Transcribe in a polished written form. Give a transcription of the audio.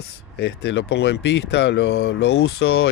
Lo pongo en pista, lo uso.